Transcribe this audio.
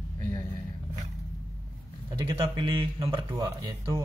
Iya. Tadi kita pilih nomor 2, yaitu